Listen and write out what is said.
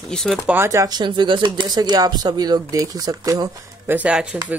इसमें 5 action figures है, जैसे कि आप सभी लोग देख ही सकते हो। वैसे एक्शन फिगर।